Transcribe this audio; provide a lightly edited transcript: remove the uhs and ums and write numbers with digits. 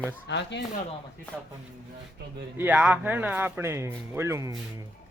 આ ક્યાં ઝાડો આમાં સીતાફળ, સ્ટ્રોબેરી? એ આ હે ને આપણે ઓલું.